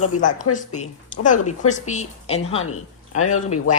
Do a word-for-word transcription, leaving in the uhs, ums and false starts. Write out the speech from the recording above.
Gonna be like crispy. I thought it was gonna be crispy and honey. I knew it was gonna be wax.